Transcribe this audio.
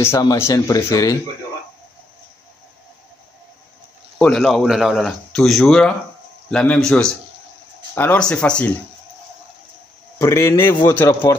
C'est ça ma chaîne préférée. Oh là là, oh là là, oh là là. Toujours la même chose. Alors c'est facile. Prenez votre portable.